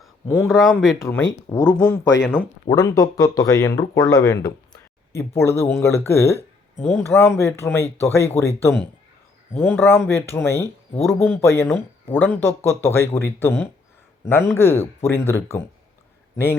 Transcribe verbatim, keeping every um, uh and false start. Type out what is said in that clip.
மூன்றாம் வேற்றுமை உருபும் பயனும் உடன்தொக்க தொகை என்று கொள்ள வேண்டும். இப்பொழுது உங்களுக்கு மூன்றாம் வேற்றுமை தொகை குறித்தும் மூன்றாம் வேற்றுமை உருபும் பயனும் உடன்தொக்க தொகை குறித்தும் நன்கு புரிந்திருக்கும். நீங்கள்.